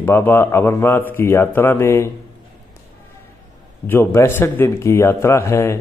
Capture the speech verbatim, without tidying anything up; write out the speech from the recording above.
बाबा अमरनाथ की यात्रा में जो बैसठ दिन की यात्रा है।